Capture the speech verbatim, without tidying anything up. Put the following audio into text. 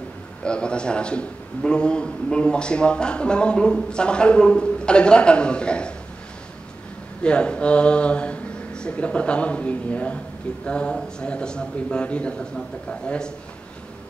Eh, Kota Serang belum belum maksimal atau memang belum sama sekali belum ada gerakan menurut P K S? Ya, eh, saya kira pertama begini ya, kita, saya atas nama pribadi dan atas nama P K S.